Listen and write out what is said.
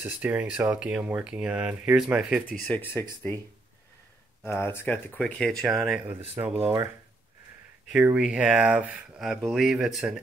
The steering sulky I'm working on. Here's my 5660. It's got the quick hitch on it with a snowblower. Here we have, I believe it's an